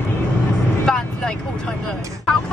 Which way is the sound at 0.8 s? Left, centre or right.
Centre.